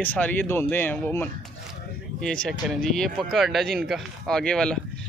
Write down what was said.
ये सारी ये दोंदे हैं वो मन, ये चेक करें जी, ये पक्का अड्डा जी इनका आगे वाला।